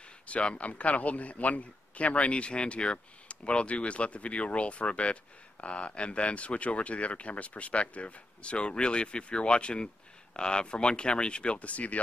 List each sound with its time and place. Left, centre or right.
0.3 s speech: left